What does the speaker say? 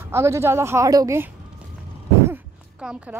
अगर जो ज़्यादा हार्ड हो गए काम खराब।